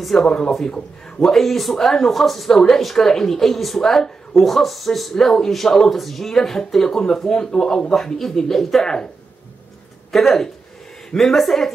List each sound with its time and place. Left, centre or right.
0.0 s speech: centre
5.1 s speech: centre
8.8 s speech: centre
10.1 s speech: centre